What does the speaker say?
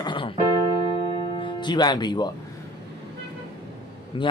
G by B ပေါ့။ ည။